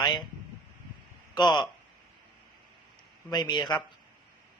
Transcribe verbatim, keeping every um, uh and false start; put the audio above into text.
ม ก็ ไม่มีครับ